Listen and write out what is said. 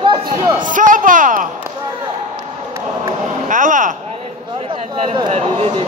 Sabah. Əla.